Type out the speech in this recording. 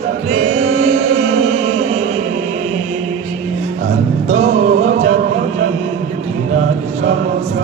Crash আন্তর্জাতিক ক্রীড়া সংস্থা।